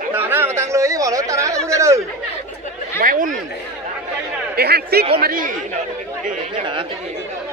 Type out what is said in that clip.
Nào nào mà tăng lưới bỏ nó ta đã luôn đây. Mai un. Ê, hàng tí con mà đi.